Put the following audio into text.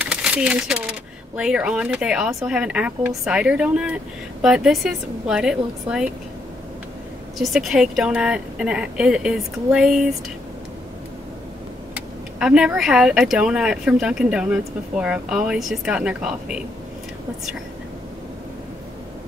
See until later on that they also have an apple cider donut, but this is what it looks like. Just a cake donut, and it is glazed. I've never had a donut from Dunkin' Donuts before. I've always just gotten their coffee. Let's try it.